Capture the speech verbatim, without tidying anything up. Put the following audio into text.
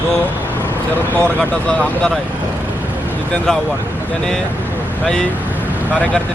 जो शरद पवार गटाचा आमदार आहे जितेंद्र आव्हाड, त्याने काही कार्यकर्ते.